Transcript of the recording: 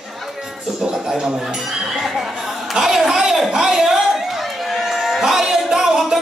Suntukan tayo mamaya. Higher, higher, higher! Higher daw hanggang